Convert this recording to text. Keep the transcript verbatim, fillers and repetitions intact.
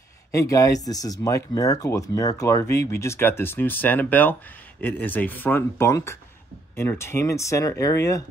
Hey guys, this is Mike Miracle with Miracle R V. We just got this new Sanibel. It is a front bunk entertainment center area.